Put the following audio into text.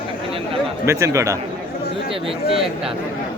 বেচেন কয়টা? দুইটা বেচছি, একটা।